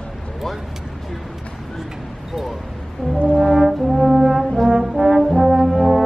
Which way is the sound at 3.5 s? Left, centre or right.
Centre.